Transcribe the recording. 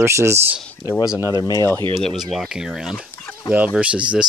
Versus, there was another male here that was walking around. Well, versus this